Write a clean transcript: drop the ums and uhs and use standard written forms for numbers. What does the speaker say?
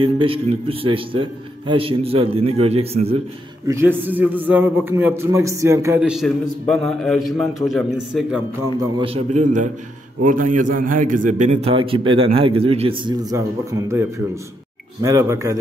25 günlük bir süreçte her şeyin düzeldiğini göreceksinizdir. Ücretsiz yıldızname bakımı yaptırmak isteyen kardeşlerimiz bana Ercüment Hocam Instagram kanalından ulaşabilirler. Oradan yazan herkese, beni takip eden herkese ücretsiz yıldızname bakımını da yapıyoruz. Merhaba kardeşler.